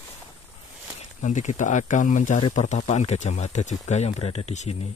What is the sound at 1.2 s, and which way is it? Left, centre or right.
Speech, left.